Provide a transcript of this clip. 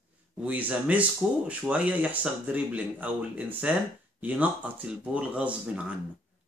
وإذا مسكه شوية يحصل dribbling أو الإنسان ينقط البول غصب عنه.